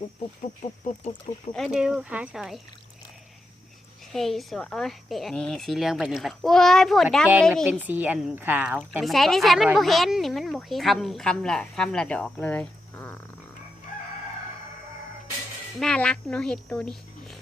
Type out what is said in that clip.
ปุ๊บปุ๊บปุ๊บปุ๊บปุ๊บปุ๊บปุ๊บ เออ ดูขาสวย เฮ้ย สวย โอ้ย นี่ สีเหลืองแบบนี้บัด โอ้ย โพดดำเลยนี่ บัดแกงแล้วเป็นสีอันขาว แต่มันก็อร่อยมาก นี่ใส่ มันบ่เห็น นี่มันบ่เห็น คำละดอกเลย อ๋อ น่ารักเนาะเห็ดตัวนี้